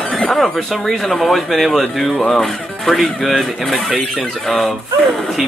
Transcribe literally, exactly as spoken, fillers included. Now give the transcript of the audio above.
I don't know, for some reason I've always been able to do um, pretty good imitations of T